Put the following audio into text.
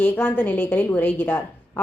ஏகாந்த நிலைகளில் உறைகிறார்.